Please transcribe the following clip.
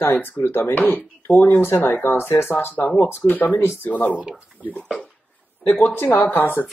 単位作るために投入せないかん生産手段を作るために必要な労働ということです。で、こっちが間接。